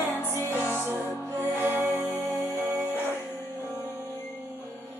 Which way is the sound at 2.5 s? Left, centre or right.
Left.